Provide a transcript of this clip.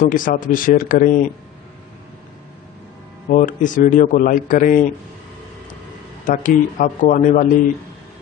के साथ भी शेयर करें और इस वीडियो को लाइक करें ताकि आपको आने वाली।